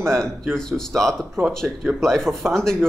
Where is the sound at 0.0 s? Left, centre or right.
Centre.